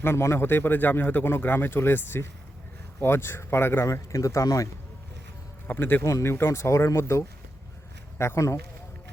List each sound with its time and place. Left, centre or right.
0.0 s speech: left
3.8 s speech: left
5.6 s speech: left
6.1 s speech: left